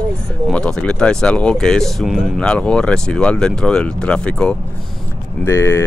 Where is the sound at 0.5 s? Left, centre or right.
Centre.